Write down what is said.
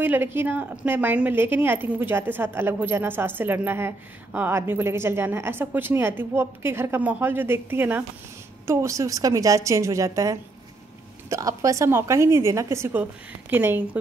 कोई लड़की ना अपने माइंड में लेके नहीं आती कि उनको जाते साथ अलग हो जाना, सास से लड़ना है, आदमी को लेके चल जाना है, ऐसा कुछ नहीं आती। वो आपके घर का माहौल जो देखती है ना तो उससे उसका मिजाज चेंज हो जाता है। तो आपको ऐसा मौका ही नहीं देना किसी को कि नहीं कोई।